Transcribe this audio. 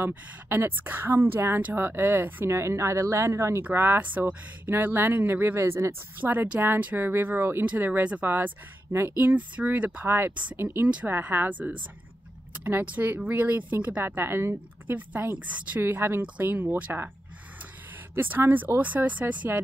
And it's come down to our earth, and either landed on your grass or, landed in the rivers, and it's flooded down to a river or into the reservoirs, in through the pipes and into our houses. To really think about that and give thanks to having clean water. This time is also associated